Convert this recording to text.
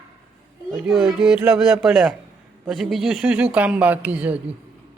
હજુ એટલા બધા પડ્યા. પછી બીજું શું શું કામ બાકી છે હજુ?